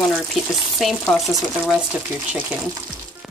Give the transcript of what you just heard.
Want to repeat the same process with the rest of your chicken.